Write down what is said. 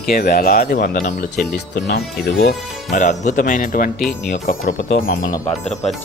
వేలాది వందనములు చెల్లిస్తున్నాం. ఇదిగో మరి అద్భుతమైనటువంటి నీ యొక్క కృపతో మమ్మల్ని భద్రపరిచి.